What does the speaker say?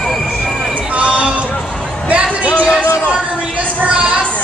Bethany, do you have some margaritas for us?